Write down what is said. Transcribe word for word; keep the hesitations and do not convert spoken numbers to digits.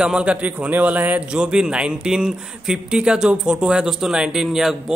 कमाल का ट्रिक होने वाला है। जो भी नाइनटीन फिफ्टी का जो फोटो है दोस्तों, नाइनटीन या।